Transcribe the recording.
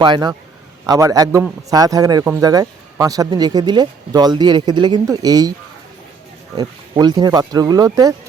পায় না, আবার একদম ছায়া থাকে না, এরকম জায়গায় 5-7 দিন রেখে দিলে, জল দিয়ে রেখে দিলে কিন্তু এই পলিথিনের পাত্রগুলোতে।